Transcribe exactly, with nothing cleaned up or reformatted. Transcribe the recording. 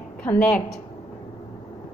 Connect.